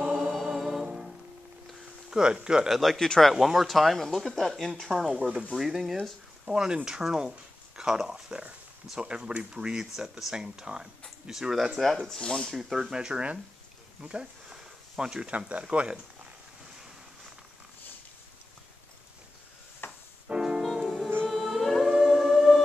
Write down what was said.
Good, good. I'd like you to try it one more time and look at that internal where the breathing is. I want an internal cutoff there. And so everybody breathes at the same time. You see where that's at? It's 1, 2, third measure in. Okay? Why don't you attempt that? Go ahead.